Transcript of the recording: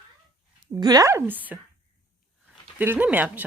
Güler misin? Dilini mi yapacaksın?